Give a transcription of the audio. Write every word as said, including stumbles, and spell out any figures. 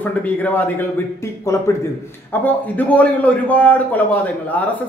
Front ഭീകരവാദികൾ വെട്ടി കൊലപ്പെടുത്തിയത്. അപ്പോൾ ഇതുപോലെയുള്ള ഒരുപാട് കൊലപാതകങ്ങൾ ആർ എസ്.